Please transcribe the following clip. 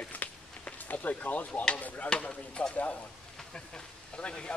I played college ball. I don't remember you caught that one. I don't think.